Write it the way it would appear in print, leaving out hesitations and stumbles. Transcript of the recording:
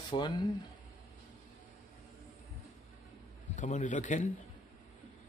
Von, kann man nicht erkennen?